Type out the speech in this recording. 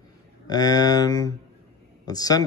And let's send